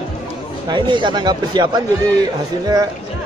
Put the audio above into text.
Nah ini karena nggak persiapan jadi hasilnya.